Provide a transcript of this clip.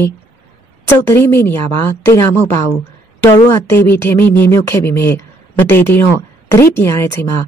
ကျုပ်သတိမေ့နေရပါသေတာမဟုတ်ပါဘူး။တော်တို့ကသေပြီးထင်မိမြေမြုပ်ခဲ့ပြီမဲ့မသေသေးတော့သတိပြင်ရတဲ့ချိန်မှာ။